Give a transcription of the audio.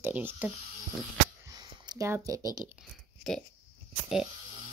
G, B, B, G, D, E.